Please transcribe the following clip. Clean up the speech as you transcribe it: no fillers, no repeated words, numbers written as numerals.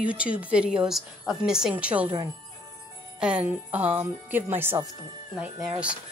YouTube videos of missing children and give myself nightmares.